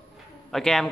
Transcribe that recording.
Ok em.